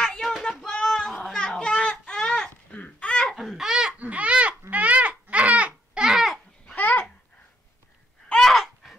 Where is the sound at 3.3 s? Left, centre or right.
Centre.